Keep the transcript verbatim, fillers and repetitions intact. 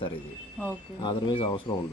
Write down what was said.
ఇది. Okay. Otherwise అవసరం ఉండదు.